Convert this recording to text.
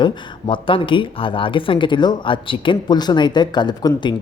మొత్తానికి ఆ రాగి సంగటిలో ఆ చికెన్ పులుసునైతే కలుపుకుని తింటే.